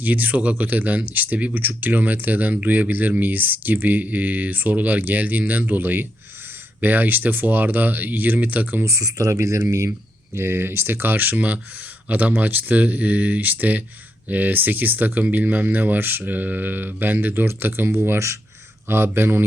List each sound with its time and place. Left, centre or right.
0.0 s speech: right
8.8 s speech: right
10.3 s speech: right
18.9 s speech: right